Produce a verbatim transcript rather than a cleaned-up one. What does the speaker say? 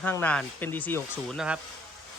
ข้างนานเป็น ดี ซี หกสิบ นะครับ